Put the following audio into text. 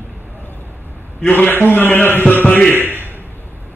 يغلقون منافذ الطريق.